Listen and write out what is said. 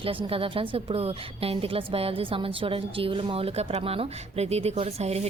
Lesson కదా friends. ఇప్పుడు 9th class biology సంబంధించి చూడండి. జీవుల మౌలిక ప్రమాణం ప్రతిదీ కూడా సైడ్.